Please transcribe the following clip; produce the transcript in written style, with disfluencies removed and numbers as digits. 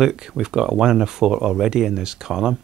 Look, we've got a 1 and a 4 already in this column.